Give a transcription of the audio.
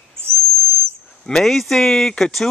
Macy, Katu.